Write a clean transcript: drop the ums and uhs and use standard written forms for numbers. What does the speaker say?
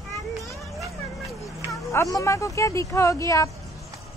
अब मम्मा को क्या दिखाओगी आप?